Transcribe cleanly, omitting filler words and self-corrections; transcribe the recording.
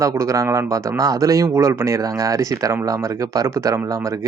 கொடுக்குறாங்களான்னு பார்த்தோம்னா அதுலேயும் ஊழல் பண்ணிடுறாங்க. அரிசி தரம் இல்லாமல் இருக்குது, பருப்பு தரம் இல்லாமல் இருக்குது.